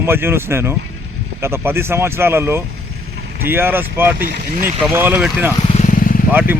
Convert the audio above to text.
మొహమ్మద్ యూనుస్. నేను గత 10 సంవత్సరాలలో టీఆర్ఎస్ పార్టీ ఎన్ని ప్రభావాలు పెట్టినా పార్టీ.